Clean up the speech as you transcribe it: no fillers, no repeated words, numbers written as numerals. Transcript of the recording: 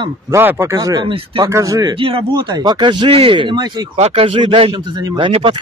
Давай, покажи. Как вам не стыдно? Покажи. Иди работай. Покажи. А не занимайся Покажи, дай. Чем ты занимаешься. Да не.